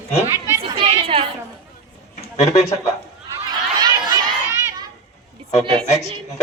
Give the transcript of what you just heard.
వినిపించట్లా? Okay, next ఇంకా.